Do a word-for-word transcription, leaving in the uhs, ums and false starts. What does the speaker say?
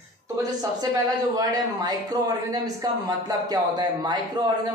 तो बच्चों सबसे पहला जो वर्ड है माइक्रो ऑर्गेनिज्म, इसका मतलब क्या होता है? Micro organism.